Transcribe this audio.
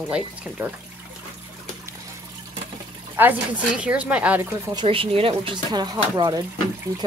Light, it's kind of dark. As you can see, here's my adequate filtration unit, which is kind of hot rodded because